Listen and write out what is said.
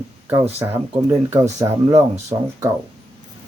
93 กลมเด่น 93 รอง 29